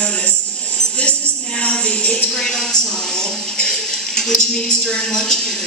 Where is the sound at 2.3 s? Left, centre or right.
Centre.